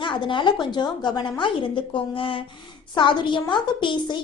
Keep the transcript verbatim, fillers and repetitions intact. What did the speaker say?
அதனால கொஞ்சம் கவனமா இருந்துக்கோங்க. சாதுரியமாக பேசு.